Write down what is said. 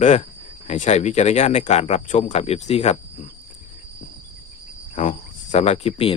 เด้อให้ใช้วิจารณญาณในการรับชมครับ FC ครับ เอาสำหรับคลิปนี้